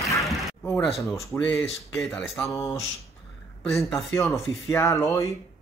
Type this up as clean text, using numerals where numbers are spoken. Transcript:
Muy buenas, amigos culés, ¿qué tal estamos? Presentación oficial hoy.